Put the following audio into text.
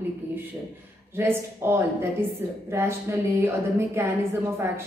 Application. Rest all, that is rationale or the mechanism of action.